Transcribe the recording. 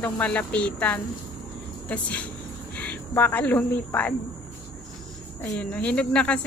Malapitan kasi baka lumipad. Ayun, no. Hinog na kasi.